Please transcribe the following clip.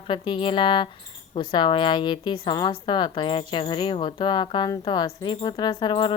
प्रती गेला. पुसावया येती समस्त तयाच्या घरी होतो आकांत. स्त्रीपुत्र सर्व.